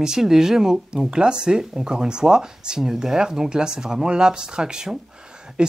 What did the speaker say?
Domicile des Gémeaux. Donc là, c'est, encore une fois, signe d'air, donc là, c'est vraiment l'abstraction. Et